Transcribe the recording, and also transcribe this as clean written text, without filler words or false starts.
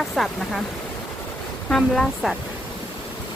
สัตว์นะคะ ห้ามล่าสัตว์